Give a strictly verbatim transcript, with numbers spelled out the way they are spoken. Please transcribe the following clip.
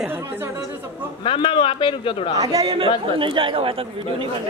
Ma'am ma'am वहाँ पे रुक जाओ थोड़ा। आगे आइए, मैं नहीं जाएगा वहाँ तक, वीडियो नहीं बन।